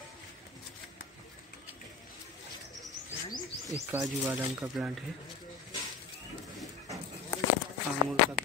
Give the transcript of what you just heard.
एक काजू बादाम का प्लांट है, अंगूर का।